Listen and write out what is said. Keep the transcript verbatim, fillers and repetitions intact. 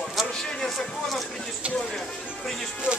Нарушение закона в Приднестровье, Приднестровье.